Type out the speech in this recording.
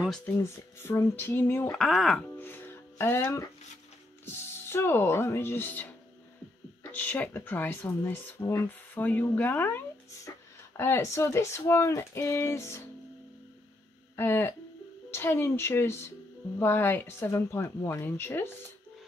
Most things from Temu are. So let me just check the price on this one for you guys. So this one is 10 inches by 7.1 inches.